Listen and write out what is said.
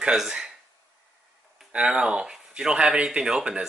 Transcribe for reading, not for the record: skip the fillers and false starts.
Because, I don't know, if you don't have anything to open this,